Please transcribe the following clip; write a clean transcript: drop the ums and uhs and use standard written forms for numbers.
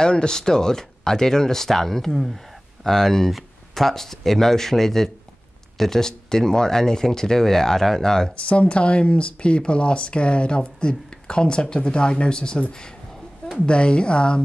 I understood, I did understand, and perhaps emotionally they just didn't want anything to do with it, I don't know. Sometimes people are scared of the concept of the diagnosis, so they